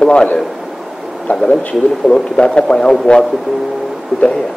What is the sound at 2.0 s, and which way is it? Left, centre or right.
A man's voice, centre.